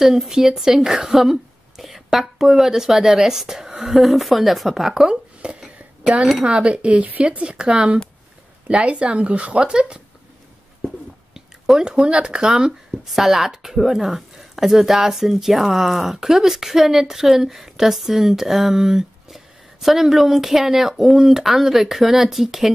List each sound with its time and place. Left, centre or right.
0.0 s a woman's voice: centre
11.3 s speech: centre
13.0 s a woman's voice: centre